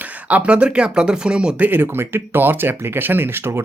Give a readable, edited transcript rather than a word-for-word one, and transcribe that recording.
আপনাদেরকে আপনাদের ফোনের মধ্যে এরকম একটি torch application install করতে।